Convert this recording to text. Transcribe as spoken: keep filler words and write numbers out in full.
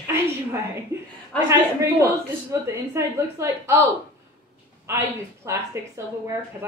Anyway, it has I was getting sprinkles. This forks. is what the inside looks like. Oh, I use plastic silverware 'cause